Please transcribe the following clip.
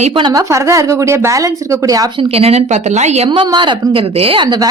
இப்போ நம்ம ஃபர்தரா இருக்கக்கூடிய பேலன்ஸ் இருக்கக்கூடிய ஆப்ஷனுக்கு என்னென்னு பார்த்தலாம். MMR அப்படிங்கிறது அந்த